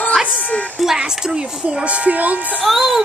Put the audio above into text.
I just blast through your force fields. Oh.